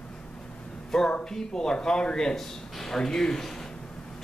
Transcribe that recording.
For our people, our congregants, our youth,